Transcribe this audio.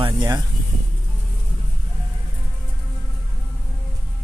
Semuanya.